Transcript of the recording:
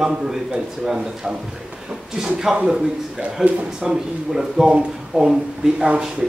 Number of events around the country. Just a couple of weeks ago, hopefully some of you will have gone on the Auschwitz.